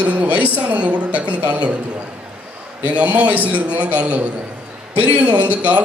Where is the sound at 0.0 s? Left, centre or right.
Right.